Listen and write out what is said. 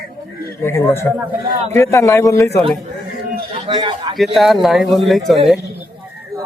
দেখেন দর্শক, ক্রেতা নাই বললেই চলে, ক্রেতা নাই বললেই চলে।